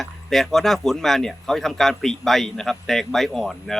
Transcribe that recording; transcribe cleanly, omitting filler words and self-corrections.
แต่พอหน้าฝนมาเนี่ยเขาจะทำการผลิใบนะครับ แตกใบอ่อนนะ